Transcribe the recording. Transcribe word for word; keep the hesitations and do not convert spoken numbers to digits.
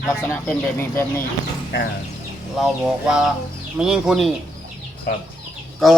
ลักษณะเป็นแบบนี้แบบนี้ อ่า เราบอกว่าไม่ยิ่งผู้นี้ ครับ เกิ